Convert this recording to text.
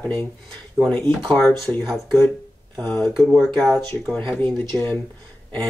You want to eat carbs so you have good workouts, you're going heavy in the gym, and